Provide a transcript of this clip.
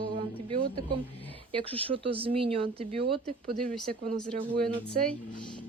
Антибіотиком. Якщо що, то зміню антибіотик, подивлюсь, як вона зреагує на цей.